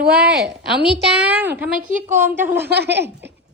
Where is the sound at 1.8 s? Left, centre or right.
Right.